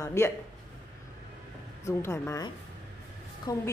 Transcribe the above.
Điện, dùng thoải mái, không bị.